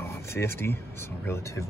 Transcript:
50, so relatively.